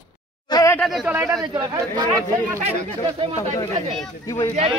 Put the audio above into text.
এটা দিয়ে চলা, এটা দিয়ে চলা। মাথায় ঢুকেছে, সেই মাথায়, ঠিক আছে।